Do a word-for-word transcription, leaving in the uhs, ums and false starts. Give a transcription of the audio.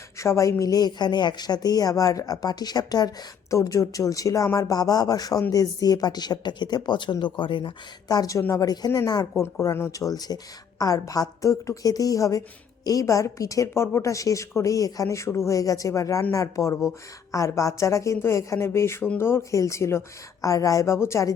সবাই মিলে এখানে একসাথেই আবার পাটিসাপটার তোড়জোড় চলছিল। আমার বাবা আবার সন্দেশ দিয়ে পাটিসাপটা খেতে পছন্দ করে না, তার জন্য আবার এখানে নারকোল কোরানো চলছে। আর ভাত তো একটু খেতেই হবে। এইবার পিঠের পর্বটা শেষ করেই এখানে শুরু হয়ে গেছে এবার রান্নার পর্ব। আর বাচ্চারা কিন্তু এখানে বেশ সুন্দর খেলছিল। আর রায়বাবু চারি।